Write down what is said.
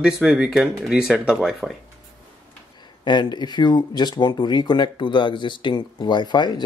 This way we can reset the Wi-Fi. And if you just want to reconnect to the existing Wi-Fi,